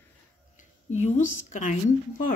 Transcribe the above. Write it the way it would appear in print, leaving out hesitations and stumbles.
Use kind words.